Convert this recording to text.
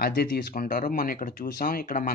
అద్దె తీసుకుంటారు. మనం ఇక్కడ చూసాం. ఇక్కడ.